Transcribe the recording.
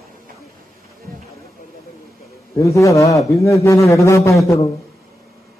తెలుసు కదా, బిజినెస్ చేయని ఎట సంపాదిస్తాడు?